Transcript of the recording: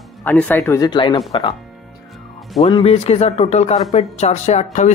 आणि site visit line-up करा. 1 BHKचा total carpet 428.